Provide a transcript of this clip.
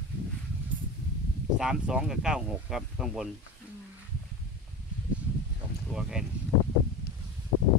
32 กับ 96 ครับ ข้างบน สองตัวแค่นี้